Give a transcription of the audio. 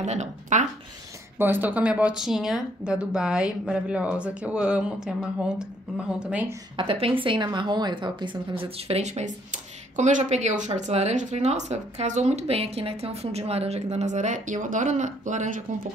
Não, tá? Bom, eu estou com a minha botinha da Dubai, maravilhosa, que eu amo. Tem a marrom, marrom também. Até pensei na marrom, aí eu tava pensando em camiseta diferente, mas como eu já peguei o shorts laranja, eu falei, nossa, casou muito bem aqui, né? Tem um fundinho laranja aqui da Nazaré, e eu adoro laranja com um pouco.